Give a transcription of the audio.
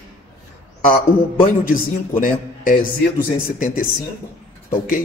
O banho de zinco, né, é Z275, tá ok?